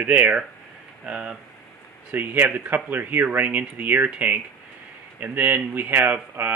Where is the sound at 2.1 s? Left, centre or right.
Right.